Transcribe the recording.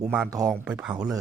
กุมารทองไปเผาเลย